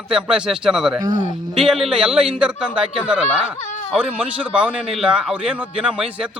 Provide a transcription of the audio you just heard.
ಅಂತ ಎಂಪ್ಲಾಯ್ಸ್ ಎಷ್ಟು ಜನ ಅದಾರೆ? DL ಇಲ್ಲ, ಎಲ್ಲ ಹಿಂದರ್ ತಂದು ಹಾಕ್ಯಂದಾರಲ್ಲ. ಅವ್ರಿಗೆ ಮನುಷ್ಯದ ಭಾವನೆನಿಲ್ಲ. ಅವ್ರೇನು ದಿನ ಮೈನ್ಸ್ ಎತ್ತು.